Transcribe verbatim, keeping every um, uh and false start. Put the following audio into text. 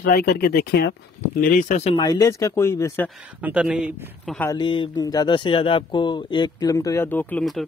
Try करके देखें आप। मेरे हिसाब से माइलेज का कोई वैसा अंतर नहीं, हाली ज़्यादा से ज़्यादा आपको एक किलोमीटर या दो किलोमीटर।